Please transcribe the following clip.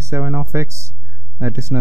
7 of x, that is